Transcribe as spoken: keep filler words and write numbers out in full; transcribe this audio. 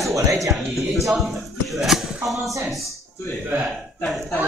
是我来讲，爷爷教你们，对不对？Common sense，对对。但但。